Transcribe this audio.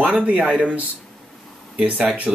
One of the items is actually